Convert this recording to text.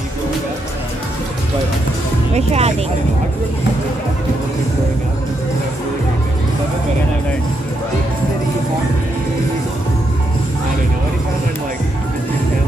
Where's your ate? I don't know. I grew up in a little bit growing up, and I have really great memories of it. But I learn. Big city hockey. I don't know. Anytime I'm like visiting family.